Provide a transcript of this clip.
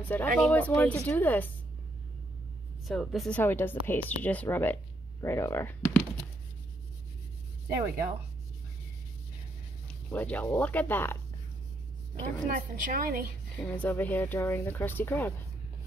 I said, I've always wanted to do this. So this is how he does the paste. You just rub it right over. There we go. Would you look at that? That's nice and shiny. Cameron's over here drawing the Krusty Krab.